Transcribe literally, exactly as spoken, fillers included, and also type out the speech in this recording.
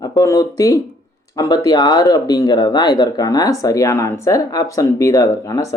அப்போ நூற்றி ஐம்பத்தி ஆறு அப்படிங்கிறது தான் இதற்கான சரியான answer. Option B தான் இதற்கான.